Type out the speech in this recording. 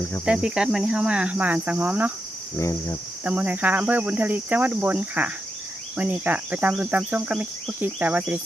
ครับ แต่พิกัดมันนี้เข้ามาบ้านสังหอมเนาะ แม่นครับ ตำบลไหคาอำเภอบุญทลิกจังหวัดอุบลค่ะ วันนี้ก็ไปตามรุนตามส้มก็ไม่พ่อกิ๊กแต่ว่าจะได้